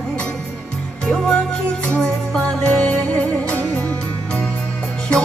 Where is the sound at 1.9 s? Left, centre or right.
Centre.